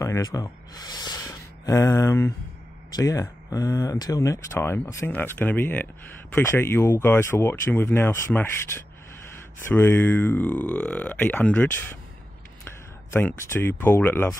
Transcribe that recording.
Phone as well. So yeah, until next time, I think that's going to be it. Appreciate you all guys for watching. We've now smashed through 800. Thanks to Paul at Love.